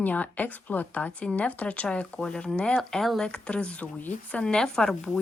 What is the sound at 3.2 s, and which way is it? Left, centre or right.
Speech, left.